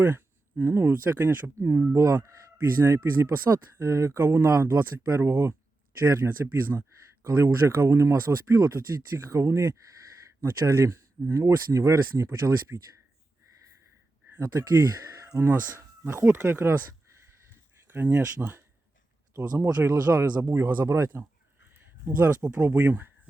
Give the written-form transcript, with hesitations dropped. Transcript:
Ну, це, звісно, була пізній посад кавуна 21 червня, це пізно. Коли вже кавуни масово спіло, то ці кавуни в началі осені, вересні почали спіти. А такий у нас находка якраз, звісно. Хто може і лежав, я забув його забрати. Ну, зараз попробуємо.